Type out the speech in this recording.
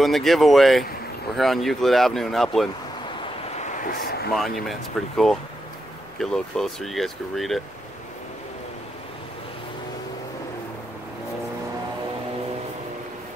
Doing the giveaway. We're here on Euclid Avenue in Upland. This monument's pretty cool. Get a little closer, you guys can read it.